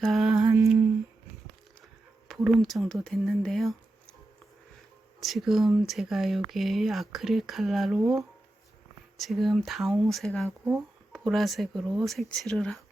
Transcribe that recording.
한 보름 정도 됐는데요. 지금 제가 여기 아크릴 칼라로 지금 다홍색하고 보라색으로 색칠을 하고.